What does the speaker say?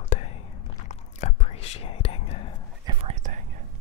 Day, appreciating everything.